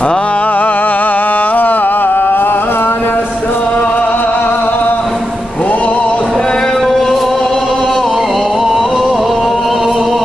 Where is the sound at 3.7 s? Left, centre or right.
Left.